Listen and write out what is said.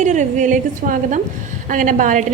റിവ്യൂയിലേക്ക് സ്വാഗതം. അങ്ങനെ ബാലേട്ടൻ.